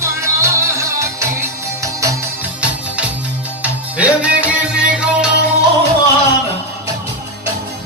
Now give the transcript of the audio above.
E di chi dicono.